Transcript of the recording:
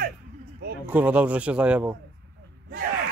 Kurwa, dobrze, że się zajebał.